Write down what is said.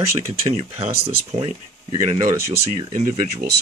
Actually continue past this point, you're going to notice you'll see your individual